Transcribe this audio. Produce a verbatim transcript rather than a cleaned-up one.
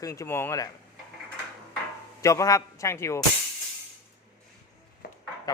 ครึ่งชั่วโมงก็แหละ จบแล้วครับ ช่างทิว